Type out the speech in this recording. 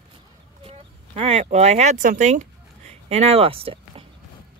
All right, well, I had something and I lost it.